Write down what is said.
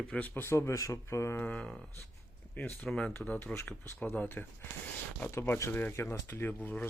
Приспособи, щоб інструмент туди трошки поскладати. А то бачили, як я на столі був.